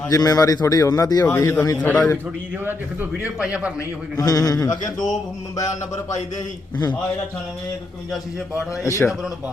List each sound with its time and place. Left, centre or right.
0.1 s speech: left
1.2 s a man's voice: left
1.8 s a man's voice: centre
3.1 s a man's voice: centre
3.8 s speech: left
6.1 s speech: left
8.8 s a man's voice: left